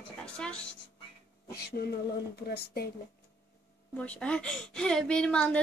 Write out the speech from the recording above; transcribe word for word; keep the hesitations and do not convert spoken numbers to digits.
Arkadaşlar. Düşman alanı burası değil. Boş ver. Benim anladığım.